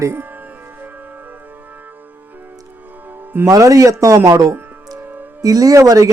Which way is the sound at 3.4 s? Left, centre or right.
Right.